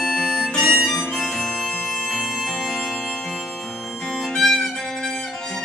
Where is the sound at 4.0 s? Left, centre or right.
Centre.